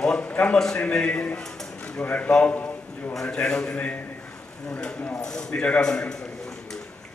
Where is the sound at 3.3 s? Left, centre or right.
Centre.